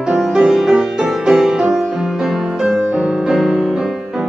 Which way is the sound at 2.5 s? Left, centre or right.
Centre.